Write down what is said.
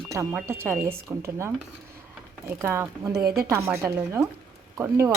టమాటా చారు చేసుకుంటున్నాం. ఇక ముందుగా అయితే టమాటాలను కొన్ని.